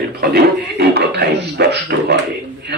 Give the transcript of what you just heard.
ফলে এই কথাই স্পষ্ট হয়।